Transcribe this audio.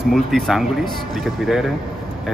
Multis angulis licet videre.